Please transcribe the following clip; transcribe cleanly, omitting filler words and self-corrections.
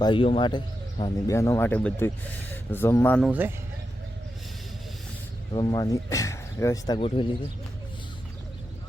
ભાઈઓ માટે અને બહેનો માટે બધું જમવાનું છે. જમવાની વ્યવસ્થા ગોઠવેલી છે.